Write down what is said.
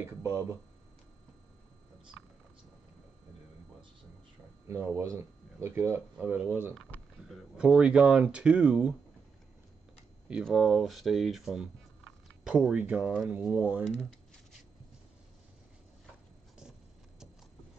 Bub. That's not it was a single strike. No, it wasn't. Yeah. Look it up. I bet it wasn't. I bet it was. Porygon 2 evolved stage from Porygon 1.